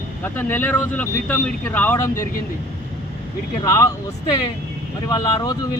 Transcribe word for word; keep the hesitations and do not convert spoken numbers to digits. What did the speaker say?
గత నెల రోజుల క్రితం వీడికి రావడం జరిగింది. వీడికి రా వస్తే మరి వాళ్ళు ఆ రోజు.